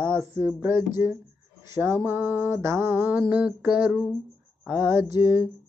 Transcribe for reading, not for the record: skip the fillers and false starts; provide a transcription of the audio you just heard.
दास ब्रज समाधान करु आज।